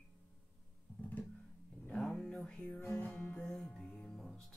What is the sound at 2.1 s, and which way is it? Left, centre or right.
Music, centre.